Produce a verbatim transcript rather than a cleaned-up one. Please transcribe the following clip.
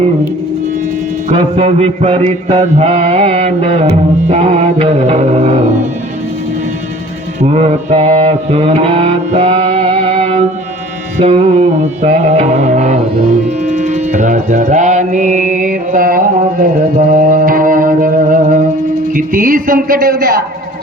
कस विपरीत झालं सार, होता सोन्याचा संसार, राजा राणीचा दरबार. किती संकट येऊ द्या.